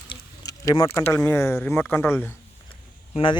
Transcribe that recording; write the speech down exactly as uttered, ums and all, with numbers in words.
Remote control remote control ఉన్నది.